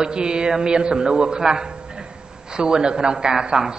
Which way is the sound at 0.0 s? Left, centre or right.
Right.